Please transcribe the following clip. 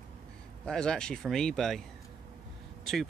That is actually from eBay. £2.